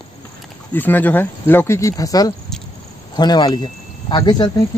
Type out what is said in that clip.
इसमें जो है लौकी की फसल होने वाली है। आगे चलते हैं कि।